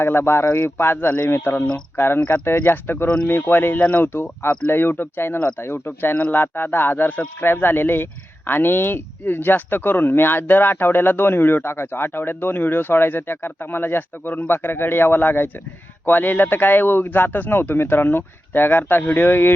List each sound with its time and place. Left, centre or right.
0.0 s speech: left